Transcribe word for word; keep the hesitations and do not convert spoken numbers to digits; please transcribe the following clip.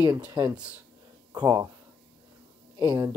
Intense cough. And